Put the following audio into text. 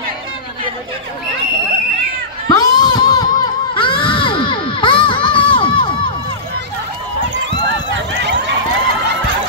1, 2, 3, bắt đầu.